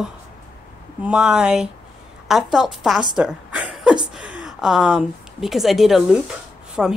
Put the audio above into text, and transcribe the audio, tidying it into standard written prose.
I felt faster because I did a loop from